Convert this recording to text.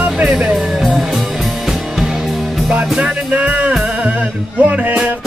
Baby, about 99 1/2.